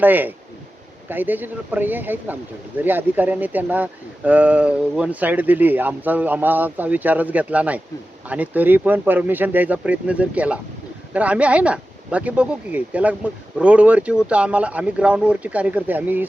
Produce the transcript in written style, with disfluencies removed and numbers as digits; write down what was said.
आहे. कायद्याचे पर्याय आहेत ना आमच्याकडे. जरी अधिकाऱ्यांनी त्यांना वन साईड दिली, आमचा विचारच घेतला नाही आणि तरी पण परमिशन द्यायचा प्रयत्न जर केला तर आम्ही आहे ना, बाकी बघू की त्याला. मग रोडवरची होतं आम्हाला, आम्ही ग्राउंडवरचे कार्यकर्ते, आम्ही.